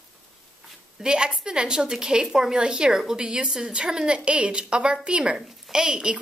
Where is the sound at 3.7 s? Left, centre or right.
Right.